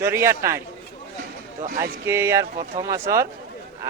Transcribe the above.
টাঁড়। তো আজকে ইয়ার প্রথম আসর।